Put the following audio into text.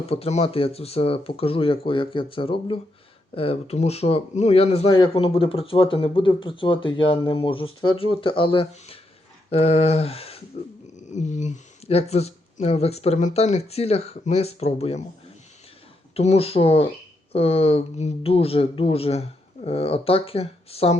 Потримати, я це все покажу, як я це роблю. Тому що, ну, я не знаю, як воно буде працювати, не буде працювати, я не можу стверджувати, але як в експериментальних цілях ми спробуємо. Тому що дуже-дуже атаки сам.